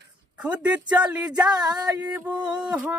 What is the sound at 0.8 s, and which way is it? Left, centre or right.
A man's voice, centre.